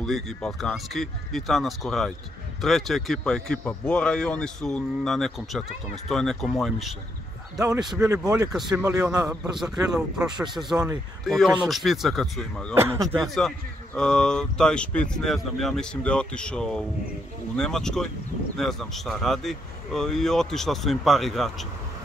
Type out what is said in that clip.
Ligi Balkanski i Tanas Korajić. Treća ekipa je ekipa Bora i oni su na nekom četvrtom mestu. To je neko moje mišljenje. Da, oni su bili bolji kad su imali ona brza krila u prošloj sezoni. I onog špica kad su imali, onog špica. Taj špic, ne znam, ja mislim da je otišao u Nemačkoj, ne znam šta radi, i otišla su im par igrača.